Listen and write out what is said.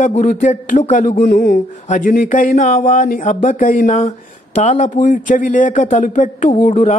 గురుతెట్లు కలుగును అజునికైనా వాని అబ్బకైనా తాళపు చెవిలేక తలుపెట్టు ఊడురా.